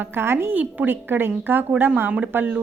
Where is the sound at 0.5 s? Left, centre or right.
Right.